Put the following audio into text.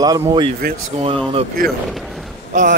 A lot of more events going on up here.